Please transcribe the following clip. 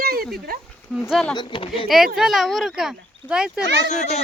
चला ए चला उरका, जायचं ना शूटिंग.